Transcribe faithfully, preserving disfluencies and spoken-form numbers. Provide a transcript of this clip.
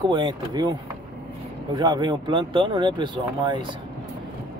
Coentro, viu? Eu já venho plantando, né, pessoal? Mas